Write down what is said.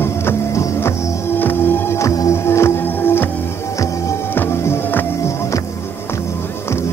(no speech)